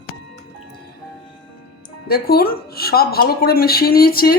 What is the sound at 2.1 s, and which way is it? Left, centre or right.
Speech, left.